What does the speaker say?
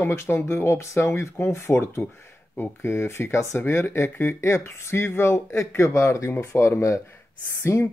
É uma questão de opção e de conforto. O que fica a saber é que é possível acabar de uma forma simples.